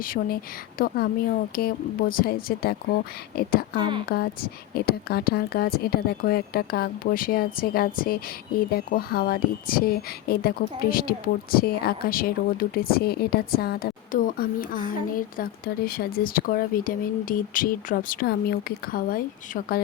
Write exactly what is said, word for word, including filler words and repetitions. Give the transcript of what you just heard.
শোনে। তো আমিও ওকে বোঝাই যে দেখো, এটা আম গাছ, এটা কাঁঠাল গাছ, এটা দেখো একটা কাক বসে আছে গাছে, এই দেখো হাওয়া দিচ্ছে, এই দেখো বৃষ্টি পড়ছে, আকাশে রোদ উঠেছে, এটা চাঁদ। তো আমি আহানের ডাক্তারের সাজেস্ট করা vitamin D three ড্রপসটা আমি ওকে খাওয়াই সকালে।